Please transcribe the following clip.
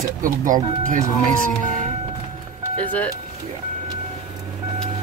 That little dog that plays with Macy. Is it? Yeah.